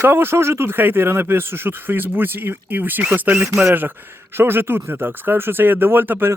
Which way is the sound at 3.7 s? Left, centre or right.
Right.